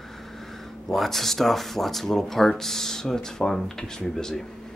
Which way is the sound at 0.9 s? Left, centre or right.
Centre.